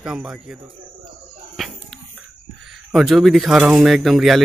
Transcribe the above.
काम बाकी है दोस्तों। और जो भी दिखा रहा हूँ मैं एकदम रियलिटी।